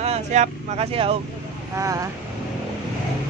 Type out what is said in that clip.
Siap, makasih ya Om. Nah.